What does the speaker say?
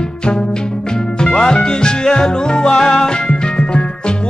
Wakishielua.